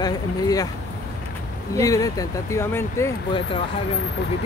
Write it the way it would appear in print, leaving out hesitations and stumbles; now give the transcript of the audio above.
Es mi día libre tentativamente, voy a trabajar un poquitito.